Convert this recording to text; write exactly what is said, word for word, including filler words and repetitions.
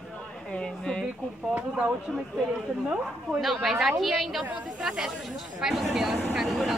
É, né? Subir com fogos, a última experiência não foi Não, mas legal. Aqui ainda é um ponto estratégico. A gente faz porque elas ficaram.